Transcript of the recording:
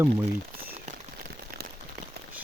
Мить.